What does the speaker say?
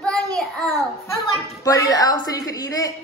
Bunny Elf. Buddy the Elf said you could eat it?